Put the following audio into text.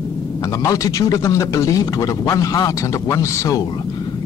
And the multitude of them that believed were of one heart and of one soul.